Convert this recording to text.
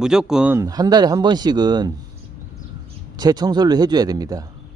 무조건 한 달에 한 번씩은 재청소를 해줘야 됩니다.